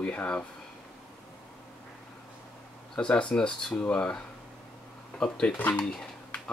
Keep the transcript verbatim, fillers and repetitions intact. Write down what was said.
We have. So that's asking us to uh, update the.